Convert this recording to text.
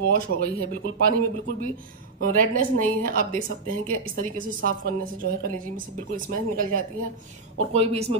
Wash हो गई है, बिल्कुल पानी में बिल्कुल भी रेडनेस नहीं है। आप देख सकते हैं कि इस तरीके से साफ़ करने से जो है कलेजी में से बिल्कुल स्मेल निकल जाती है और कोई भी इसमें।